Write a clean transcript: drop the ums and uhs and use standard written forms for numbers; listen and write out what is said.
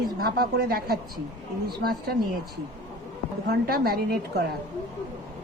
ইলিশ ভাপা করে দেখাচ্ছি। ইলিশ মাছটা নিয়েছি, আধ ঘন্টা ম্যারিনেট করা।